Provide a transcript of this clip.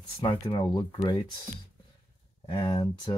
It's not gonna look great, and